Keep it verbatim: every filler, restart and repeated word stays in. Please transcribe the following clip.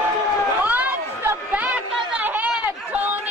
Watch the back of the head, Tony.